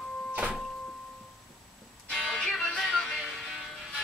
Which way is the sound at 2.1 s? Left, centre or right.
Centre.